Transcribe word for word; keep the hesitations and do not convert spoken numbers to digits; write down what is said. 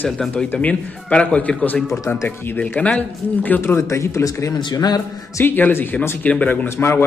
Al tanto ahí también para cualquier cosa importante aquí del canal. ¿Qué otro detallito les quería mencionar? Sí, ya les dije, ¿no? Si quieren ver algún smartwatch.